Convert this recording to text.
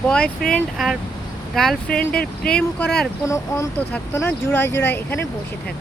Boyfriend আর গার্লফ্রেন্ডের প্রেম করার কোনো অন্ত থাকতো না, জোড়ায় জোড়ায় এখানে বসে থাকতো।